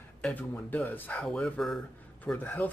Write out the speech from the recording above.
Everyone does. However, for the health